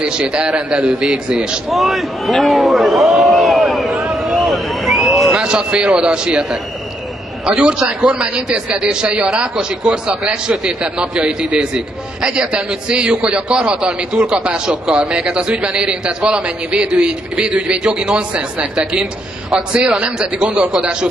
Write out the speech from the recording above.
Elrendelő végzést. Már csak fél oldal, sietek. A Gyurcsány kormány intézkedései a Rákosi korszak legsötétebb napjait idézik. Egyértelmű céljuk, hogy a karhatalmi túlkapásokkal, melyeket az ügyben érintett valamennyi védőügyvéd jogi nonsensnek tekint, a cél a nemzeti gondolkodású